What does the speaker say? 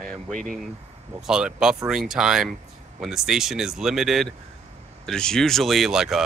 I am waiting, we'll call it buffering time. When the station is limited, there's usually like a